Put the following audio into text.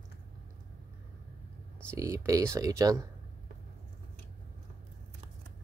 自備水樽。